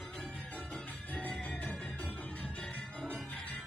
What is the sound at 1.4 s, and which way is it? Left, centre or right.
Music, left.